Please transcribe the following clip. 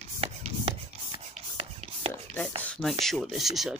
So let's make sure this is